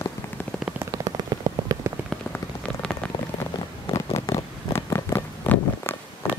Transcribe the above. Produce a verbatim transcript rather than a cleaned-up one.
(no speech)